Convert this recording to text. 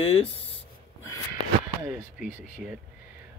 This piece of shit.